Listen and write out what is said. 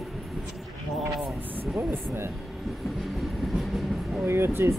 ああ、すごいですね。こういう小さ